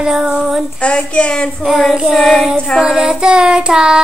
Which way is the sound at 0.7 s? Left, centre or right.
Left.